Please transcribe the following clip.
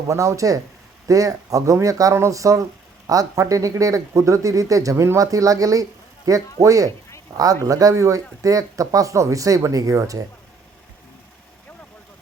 બનાવ છે તે અગમ્ય કારણોસર આગ ફાટી નીકળી એટલે કુદરતી રીતે જમીનમાંથી લાગેલી કે કોઈએ આગ લગાવી હોય તે એક તપાસનો વિષય બની ગયો છે.